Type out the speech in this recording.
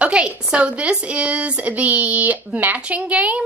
Okay, so this is the matching game.